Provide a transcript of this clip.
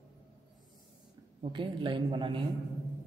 Okay, line बनानी है।